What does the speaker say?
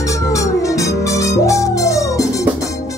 (no speech)